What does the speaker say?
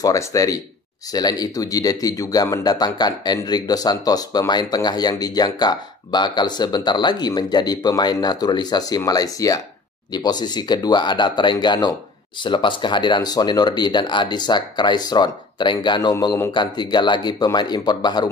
Forestieri. Selain itu, JDT juga mendatangkan Endrick Dos Santos, pemain tengah yang dijangka bakal sebentar lagi menjadi pemain naturalisasi Malaysia. Di posisi kedua ada Terengganu. Selepas kehadiran Sonny Nordi dan Adisak Kraisorn, Terengganu mengumumkan tiga lagi pemain import baharu.